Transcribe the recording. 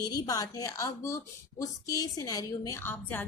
मेरी बात है, अब उसके सिनेरियो में आप ज़्यादा।